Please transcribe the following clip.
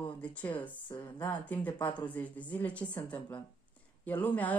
De ce da, în timp de 40 de zile, ce se întâmplă? E lumea.